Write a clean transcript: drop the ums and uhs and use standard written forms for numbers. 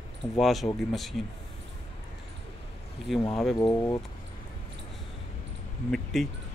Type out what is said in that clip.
Wash होगी machine, क्योंकि वहाँ पे बहुत मिट्टी।